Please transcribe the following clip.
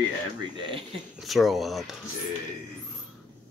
Every day. Throw up.